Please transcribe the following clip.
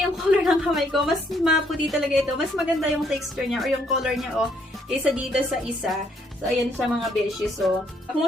Yung color ng kamay ko, mas maputi talaga ito. Mas maganda yung texture niya or yung color niya, oh, kaysa dito sa isa. So, ayan siya, mga beshies, oh. Kung